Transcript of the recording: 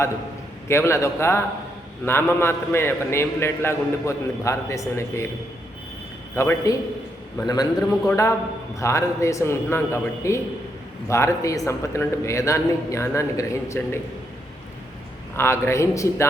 కాదు. కేవలం అదొక నామ మాత్రమే, ఒక నేమ్ ప్లేట్ లాగా ఉండిపోతుంది భారతదేశం అనే పేరు. కాబట్టి మనమందరము కూడా భారతదేశం ఉంటున్నాం కాబట్టి భారతీయ సంపద నుండి వేదాన్ని, జ్ఞానాన్ని గ్రహించండి. ఆ గ్రహించి.